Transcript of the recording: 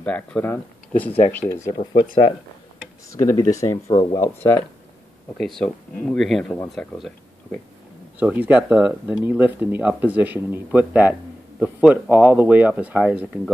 Back foot on. This is actually a zipper foot set. This is going to be the same for a welt set. Okay, so move your hand for 1 sec, Jose. Okay, so he's got the knee lift in the up position, and he put the foot all the way up as high as it can go.